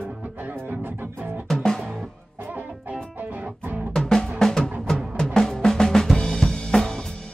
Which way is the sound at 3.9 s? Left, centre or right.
Centre.